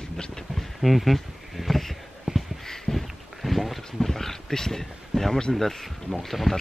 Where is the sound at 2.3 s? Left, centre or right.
Centre.